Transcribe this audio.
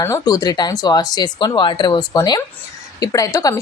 2-3 times wash చేసుకొని water పోసుకొని ఇప్పుడైతే ఒక